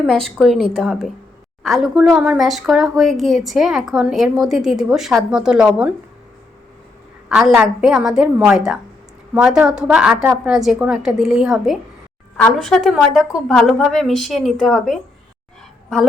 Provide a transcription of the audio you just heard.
Mash করে নিতে হবে। আলুগুলো আমার ম্যাশ করা হয়ে গিয়েছে। এখন এর মধ্যে দিয়ে দিব স্বাদ মতো লবণ, আর লাগবে আমাদের ময়দা। ময়দা অথবা আটা আপনারা যে কোনো একটা দিলেই হবে। আলুর সাথে ময়দা খুব ভালোভাবে মিশিয়ে নিতে হবে। ভালো।